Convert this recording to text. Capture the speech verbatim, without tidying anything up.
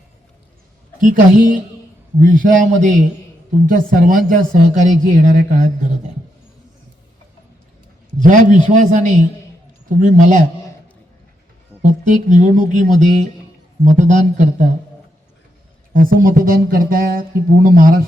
की काही विषयामध्ये तुमच्या सर्वांच्या सहकार्याची येणाऱ्या काळात गरज आहे. ज्या विश्वासाने तुम्ही मला प्रत्येक निवडणुकीमध्ये मतदान करता, असं मतदान करता की पूर्ण महाराष्ट्र.